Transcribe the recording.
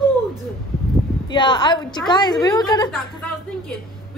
Yeah, guys, we were gonna. Because I was thinking.